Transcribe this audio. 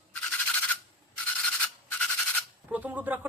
প্রথম রুদ্রাক্ষ।